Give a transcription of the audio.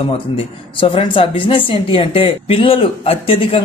అర్థమవుతుంది. So friends, ఆ business ఏంటి అంటే పిల్లలు అత్యధికంగా